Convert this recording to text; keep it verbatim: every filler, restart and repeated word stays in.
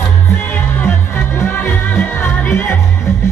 Srce Jakovac, tako radi dane adije.